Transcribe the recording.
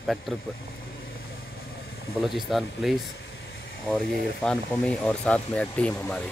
Inspector Balochistan police और ये इरफान पोमी और साथ में टीम हमारी।